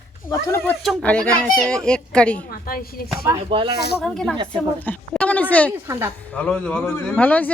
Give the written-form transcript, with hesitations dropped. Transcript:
আর এখানে আছে এক কারি। কেমন হয়েছে? ভালো হয়েছে, ভালো হয়েছে। ভালো হয়েছে।